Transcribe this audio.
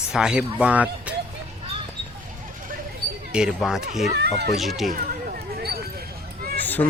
সাহেব বাঁধ এর বাঁধের অপোজিটে।